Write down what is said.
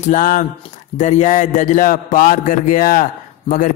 इस्लाम दरियाए दजला पार कर गया, मगर।